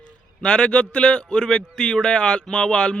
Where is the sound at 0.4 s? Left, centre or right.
Centre.